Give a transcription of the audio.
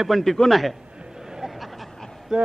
पण टिकून आहे.